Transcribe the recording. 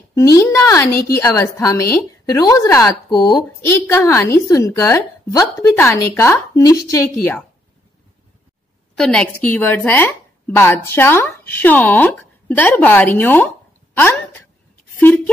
नींद न आने की अवस्था में रोज रात को एक कहानी सुनकर वक्त बिताने का निश्चय किया। तो नेक्स्ट कीवर्ड्स है बादशाह, शौक, दरबारियों, अंत, फिर।